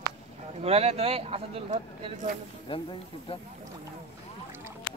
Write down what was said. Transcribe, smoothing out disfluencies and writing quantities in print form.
ঘোরালে তো আসাদুল ধর।